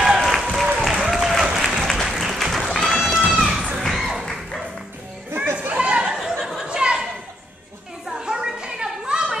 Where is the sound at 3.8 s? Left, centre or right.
Centre.